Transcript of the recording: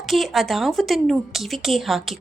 ಆಕೆ ಅದಾವುದನ್ನು ಕಿವಿಗೆ ಹಾಕಿ.